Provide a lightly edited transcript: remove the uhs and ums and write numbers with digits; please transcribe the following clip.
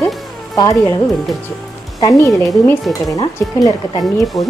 பாதி அளவு வெந்துருச்சு. தண்ணி இதில் எதுவுமே சேர்க்க வேணாம். சிக்கனில் இருக்க தண்ணியே போதும்.